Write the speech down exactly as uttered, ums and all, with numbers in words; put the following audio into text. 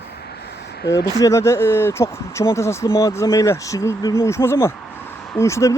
E, bu tür yerlerde e, çok çimento esaslı malzemeyle şıkıl birbirine uyuşmaz ama uyuşabilir.